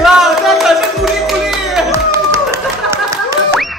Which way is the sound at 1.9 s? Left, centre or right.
Centre.